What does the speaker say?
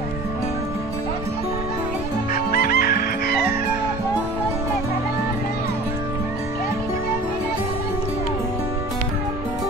(no speech)